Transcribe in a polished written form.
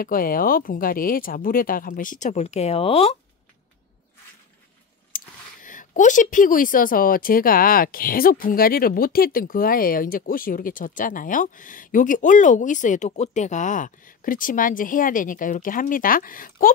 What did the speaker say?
거예요. 분갈이. 자, 물에다가 한번 씻어 볼게요. 꽃이 피고 있어서 제가 계속 분갈이를 못했던 그 아이예요. 이제 꽃이 이렇게 졌잖아요. 여기 올라오고 있어요. 또 꽃대가. 그렇지만 이제 해야 되니까 이렇게 합니다. 꽃.